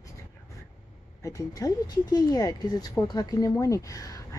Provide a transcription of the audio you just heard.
I didn't tell you today yet because it's 4 o'clock in the morning.